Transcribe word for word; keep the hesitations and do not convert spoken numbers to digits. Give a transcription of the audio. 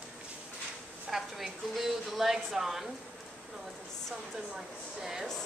After we glue the legs on, it'll look something like this.